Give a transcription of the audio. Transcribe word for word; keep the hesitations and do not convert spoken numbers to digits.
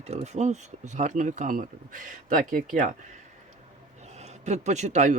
Телефон з- з гарною камерою. Так як я предпочитаю.